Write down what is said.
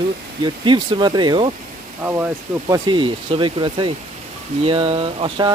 यो टिप्स मात्रै हो। अब यसको पछि सबै कुरा चाहिँ यहाँ असार।